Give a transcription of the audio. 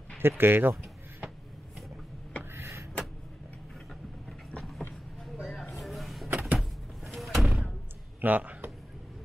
Thiết kế rồi. Đó.